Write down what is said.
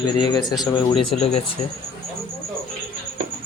বেরিয়ে গেছে, সবাই উড়ে চলে গেছে।